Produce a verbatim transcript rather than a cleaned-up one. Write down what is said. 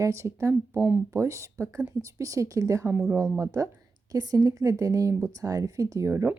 Gerçekten bomboş. Bakın hiçbir şekilde hamur olmadı. Kesinlikle deneyin bu tarifi diyorum.